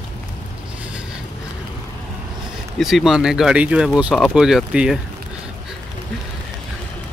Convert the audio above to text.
इसी बहाने गाड़ी जो है वो साफ़ हो जाती है।